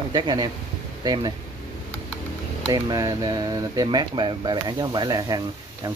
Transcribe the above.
Chắc anh em. Tem này, tem mác bài bản chứ không phải là hàng.